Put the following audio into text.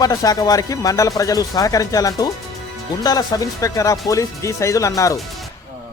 శాఖ వారికి మండల ప్రజలు సహకరించాలంటూ Gundala sub inspector of police G Saidul అన్నారు.